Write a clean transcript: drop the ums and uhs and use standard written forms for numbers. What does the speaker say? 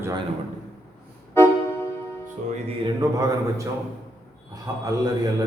Join అవ్వండి. So ఇది రెండో భాగానికి వచ్చాం. అల్లరి అల్లరి.